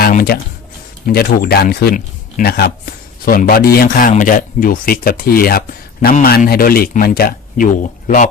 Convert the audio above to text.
างมันจะถูกดันขึ้นนะครับ ส่วน body ข้างๆ มันจะอยู่ fix กับที่ครับ น้ำมันไฮดรอลิกมันจะอยู่รอบ